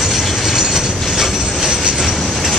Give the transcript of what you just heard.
(no speech)